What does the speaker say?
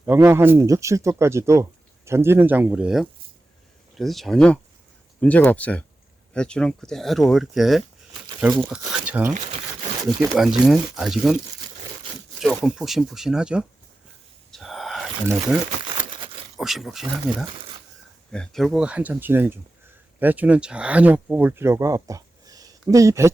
영하 한 6, 7도까지도 견디는 작물이에요. 그래서 전혀 문제가 없어요. 배추는 그대로 이렇게 결국 한참 이렇게 만지면 아직은 조금 푹신푹신하죠. 자, 얘네들 푹신푹신합니다. 예, 결국 한참 진행 중. 배추는 전혀 뽑을 필요가 없다. 근데 이